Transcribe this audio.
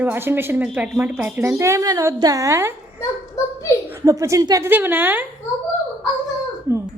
Washing machine మీద పెట్టమంటే పెట్టడం ఏం నేను వద్దా? నొప్పి వచ్చింది, పెద్దది ఇవ్వనా?